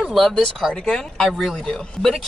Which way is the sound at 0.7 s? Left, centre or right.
Centre.